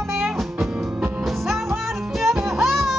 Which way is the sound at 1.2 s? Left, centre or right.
Centre.